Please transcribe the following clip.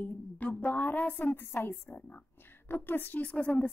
दोबारा सिंथेसाइज करना। तो किस चीज को सिंथेसाइज?